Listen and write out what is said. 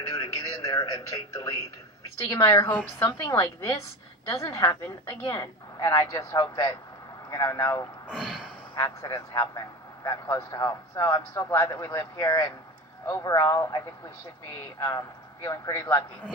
Do to get in there and take the lead. Stiegemeyer hopes something like this doesn't happen again. And I just hope that, you know, no accidents happen that close to home. So I'm still glad that we live here, and overall, I think we should be feeling pretty lucky.